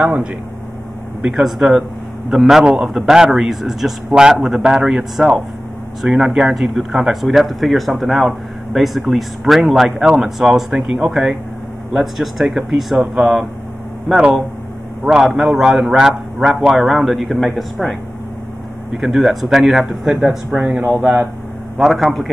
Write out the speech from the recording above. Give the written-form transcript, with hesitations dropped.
Challenging because the metal of the batteries is just flat with the battery itself. So you're not guaranteed good contact. So we'd have to figure something out, basically spring-like elements. So I was thinking, okay, let's just take a piece of metal rod and wrap wire around it. You can make a spring. You can do that. So then you'd have to fit that spring and all that. A lot of complicated.